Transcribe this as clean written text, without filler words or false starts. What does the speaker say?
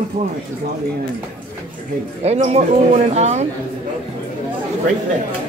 Ain't no more ooh and ahhing. Straight back.